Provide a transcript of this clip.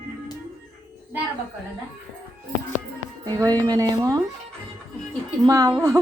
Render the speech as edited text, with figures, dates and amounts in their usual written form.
ఇగో ఈమెనేమో మా అవ్వ.